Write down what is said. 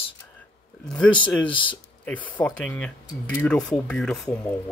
This is a fucking beautiful, beautiful mold.